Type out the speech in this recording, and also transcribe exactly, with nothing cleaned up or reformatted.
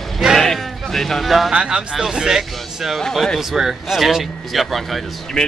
Today, daytime. I, I'm still sick, so the vocals were sketchy. He's got bronchitis. You made